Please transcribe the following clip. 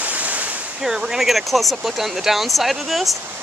Here, we're going to get a close-up look on the downside of this.